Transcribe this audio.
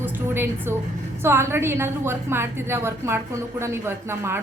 Students, so already ಏನಾದರೂ work ಮಾಡ್ತಿದ್ರೆ work ಮಾಡಿಕೊಂಡು ಕೂಡ ನೀವು ವರ್ಕ್ನ.